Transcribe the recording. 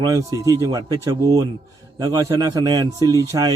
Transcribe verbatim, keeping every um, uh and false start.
ร้อยสี่ ที่จังหวัดเพชรบูรณ์ แล้วก็ชนะคะแนนสิริชัย